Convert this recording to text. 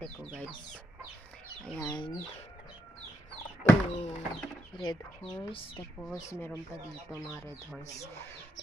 Ko guys. Ayan. Red horse. Tapos meron pa dito mga red horse.